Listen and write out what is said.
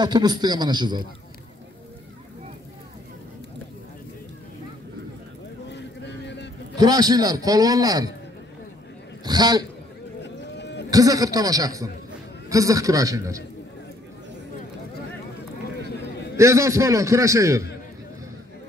Otini ustiga mana shu zot. Kurashinglar, polvonlar. Xalq qiziqib tomosha qilsin. Qiziq kurashinglar. E'zoz polvon kurashaver.